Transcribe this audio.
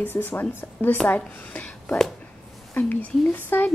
Use this side, but I'm using this side.